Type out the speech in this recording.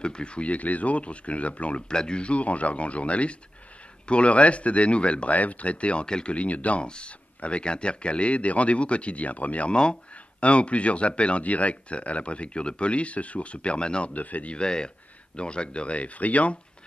Peu plus fouillé que les autres, ce que nous appelons le plat du jour en jargon journaliste. Pour le reste, des nouvelles brèves traitées en quelques lignes denses, avec intercalé des rendez-vous quotidiens. Premièrement, un ou plusieurs appels en direct à la préfecture de police, source permanente de faits divers dont Jacques Deray est friand.